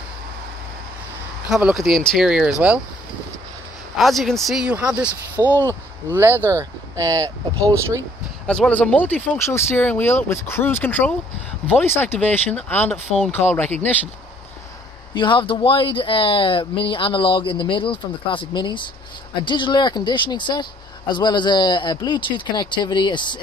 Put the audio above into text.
Have a look at the interior as well. As you can see, you have this full leather upholstery, as well as a multifunctional steering wheel with cruise control, voice activation and phone call recognition. You have the wide Mini analog in the middle from the classic Minis, a digital air conditioning set, as well as a Bluetooth connectivity, a